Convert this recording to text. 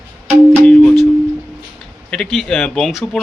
30 বছর। এটা কি বংশ?